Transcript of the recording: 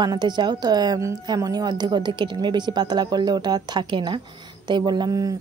বানাতে চাও তো এমনই অর্ধেক অর্ধেক কেটে নেবে, বেশি পাতলা করলে ওটা থাকে না। তাই বললাম।